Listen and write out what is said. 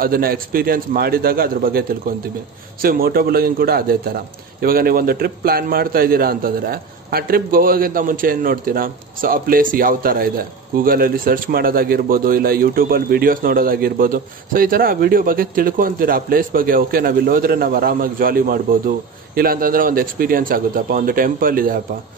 ಅದನ್ನು ಎಕ್ಸ್ಪೀರಿಯನ್ಸ್ ಮಾಡಿದಾಗ ಅದ್ರ ಬಗ್ಗೆ ತಿಳ್ಕೊತೀವಿ. So Moto blogging ಕೂಡ ಅದೇ ಥರ. ಇವಾಗ ನೀವು ಒಂದು ಟ್ರಿಪ್ ಪ್ಲ್ಯಾನ್ ಮಾಡ್ತಾ ಇದ್ದೀರಾ ಅಂತಂದರೆ ಆ ಟ್ರಿಪ್ಗೆ ಹೋಗೋಕ್ಕಿಂತ ಮುಂಚೆ ಏನು ನೋಡ್ತೀರಾ? ಸೊ ಆ ಪ್ಲೇಸ್ ಯಾವ ಥರ ಇದೆ, ಗೂಗಲಲ್ಲಿ ಸರ್ಚ್ ಮಾಡೋದಾಗಿರ್ಬೋದು, ಇಲ್ಲ ಯೂಟ್ಯೂಬಲ್ಲಿ ವೀಡಿಯೋಸ್ ನೋಡೋದಾಗಿರ್ಬೋದು. ಸೊ ಈ ಥರ ಆ ವಿಡಿಯೋ ಬಗ್ಗೆ ತಿಳ್ಕೊತೀರಾ, ಆ ಪ್ಲೇಸ್ ಬಗ್ಗೆ. ಓಕೆ, ನಾವು ಇಲ್ಲಿ ಹೋದರೆ ನಾವು ಆರಾಮಾಗಿ ಜಾಲಿ ಮಾಡ್ಬೋದು, ಇಲ್ಲ ಅಂತಂದರೆ ಒಂದು ಎಕ್ಸ್ಪೀರಿಯನ್ಸ್ ಆಗುತ್ತಪ್ಪ, ಒಂದು ಟೆಂಪಲ್ ಇದೆ ಅಪ್ಪ.